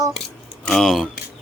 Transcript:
Oh.